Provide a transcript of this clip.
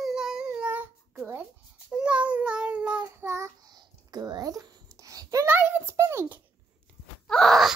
La la. Good. La la la la. Good. You're not even spinning. Ah!